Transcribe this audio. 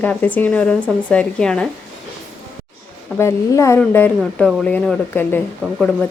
കാർത്തിച്ച് ഇങ്ങനെ ഓരോന്ന് സംസാരിക്കുകയാണ്. അപ്പോൾ എല്ലാവരും ഉണ്ടായിരുന്നു കേട്ടോ ഗുളികന് കൊടുക്കല്ലേ. അപ്പം കുടുംബ.